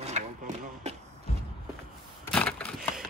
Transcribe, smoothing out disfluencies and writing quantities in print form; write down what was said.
A long time ago.